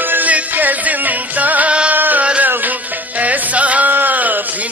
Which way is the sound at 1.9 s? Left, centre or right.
Right.